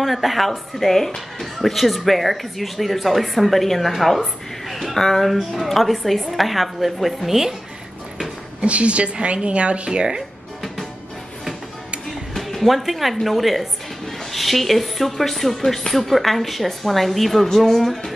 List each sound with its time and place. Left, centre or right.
0.0 s a woman's voice: centre
4.9 s a woman's voice: centre
8.5 s a woman's voice: right
9.8 s speech: centre
12.4 s a woman's voice: centre